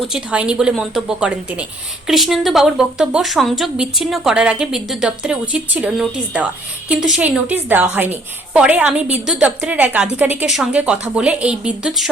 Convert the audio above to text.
উচিত হয়নি বলে মন্তব্য করেন তিনি। কৃষ্ণেন্দু বাবুর বক্তব্য, সংযোগ বিচ্ছিন্ন করার আগে বিদ্যুৎ দপ্তরে উচিত ছিল নোটিশ দেওয়া, কিন্তু সেই নোটিশ দেওয়া হয়নি। পরে আমি বিদ্যুৎ দপ্তরের এক আধিকারিকের সঙ্গে কথা বলে এই বিদ্যুৎ